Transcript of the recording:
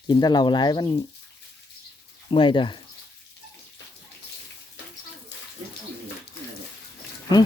กินแต่เหล้าหลายมันเมื่อยจ้ะ